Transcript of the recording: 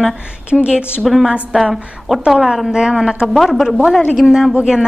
Kimga aytishni bilmasdim. O'rtoqlarimda ham anaqa bor, bir bolaligimdan bo'lgan.